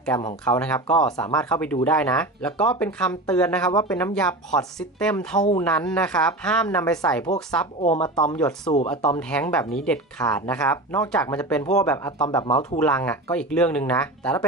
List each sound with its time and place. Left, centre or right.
0.0 s speech: centre
7.8 s speech: centre
8.4 s speech: centre